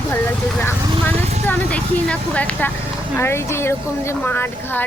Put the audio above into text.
ভালো লাগছে। গ্রাম মানুষ তো আমি দেখি না খুব একটা, আর এই যে এরকম যে মাঠ ঘাট।